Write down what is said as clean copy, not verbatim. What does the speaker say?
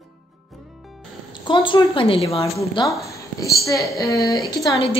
Kontrol paneli var burada. İşte iki tane.